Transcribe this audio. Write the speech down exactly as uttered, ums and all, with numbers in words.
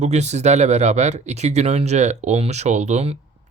Bugün sizlerle beraber iki gün önce olmuş olduğum